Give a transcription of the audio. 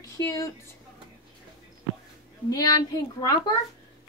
Cute neon pink romper.